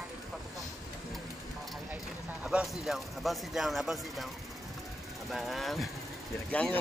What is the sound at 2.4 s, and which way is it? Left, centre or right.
Speech, centre.